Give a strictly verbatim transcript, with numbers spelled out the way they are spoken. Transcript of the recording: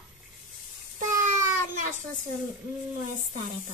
Pa, našla sam moje stare.